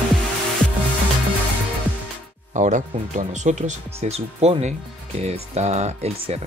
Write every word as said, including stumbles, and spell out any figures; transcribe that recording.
Ahora junto a nosotros se supone que está el cerro.